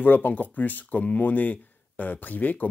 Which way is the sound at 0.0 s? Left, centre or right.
Left.